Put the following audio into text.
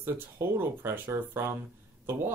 The total pressure from the water.